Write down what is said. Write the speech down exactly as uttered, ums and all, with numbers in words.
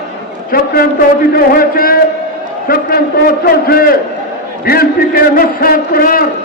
চক্রান্ত অতীত হয়েছে, চক্রান্ত চলছে বিএনপিকে নস্যাৎ করার।